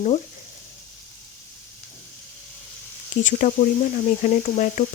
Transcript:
কিছুটা পরিমাণ আমি এখানে টমেটো।